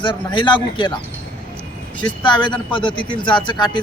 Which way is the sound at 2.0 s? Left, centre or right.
Centre.